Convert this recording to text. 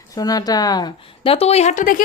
সোনাটা দাও তো ওই হাতটা দেখি।